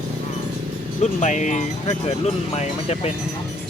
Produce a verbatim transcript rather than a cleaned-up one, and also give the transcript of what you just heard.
รุ่นใหม่ถ้าเกิดรุ่นใหม่มันจะเป็น